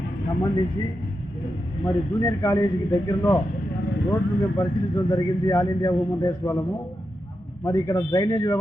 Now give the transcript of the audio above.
సంబంధించి మరి జూనియర్ కాలేజీకి దగ్గరలో రోడ్లు మేము పరిశీలించడం జరిగింది. All India human rights వాళ్ళము. మరి ఇక్కడ డ్రైనేజ్ వ్యవస్థ.